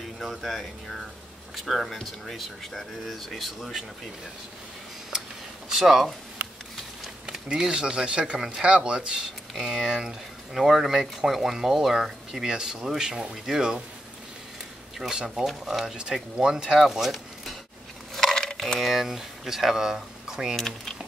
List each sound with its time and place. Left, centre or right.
0.0 s speech: centre
5.7 s speech: centre
7.4 s speech: centre
9.5 s speech: centre
9.8 s speech: centre
15.0 s speech: centre
18.1 s coin: centre
18.8 s speech: centre
20.5 s speech: centre